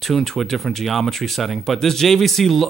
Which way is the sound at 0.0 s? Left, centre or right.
Centre.